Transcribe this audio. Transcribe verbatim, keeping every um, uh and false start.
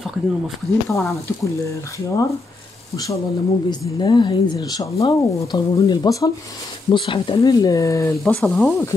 فاقدين ومفقودين. طبعا عملت لكم الخيار، وان شاء الله الليمون بإذن الله هينزل ان شاء الله. وطلبوا مني البصل. بصوا يا حبيبه قلبي البصل اهو.